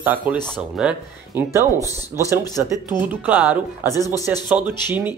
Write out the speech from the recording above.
A coleção, né? Então, você não precisa ter tudo, claro. Às vezes você é só do time.